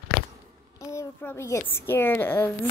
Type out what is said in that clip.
And they would probably get scared of